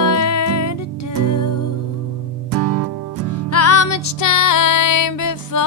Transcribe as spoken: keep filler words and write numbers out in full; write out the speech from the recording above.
To do? How much time before?